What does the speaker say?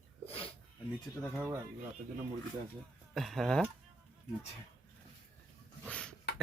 আর নিচেটা দেখা হবে, রাতের জন্য মুরগিটা আছে। হ্যাঁ। নিচে।